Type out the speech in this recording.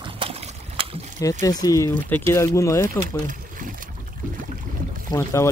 Este, si usted quiere alguno de estos, pues con esta.